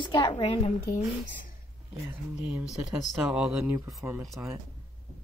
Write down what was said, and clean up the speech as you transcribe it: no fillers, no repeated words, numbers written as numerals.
Just got random games. Yeah, some games to test out all the new performance on it.